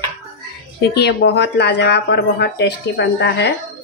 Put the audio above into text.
क्योंकि ये बहुत लाजवाब और बहुत टेस्टी बनता है।